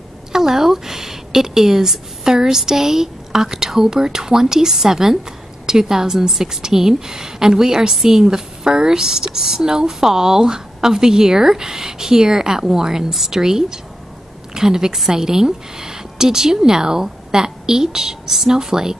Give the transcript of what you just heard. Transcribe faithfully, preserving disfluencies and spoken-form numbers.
Hello, it is Thursday, October twenty-seventh, two thousand sixteen, and we are seeing the first snowfall of the year here at Warren Street. Kind of exciting. Did you know that each snowflake